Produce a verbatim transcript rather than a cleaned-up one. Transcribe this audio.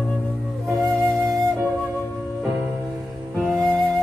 (no speech)